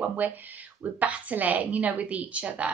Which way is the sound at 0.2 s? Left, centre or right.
Right.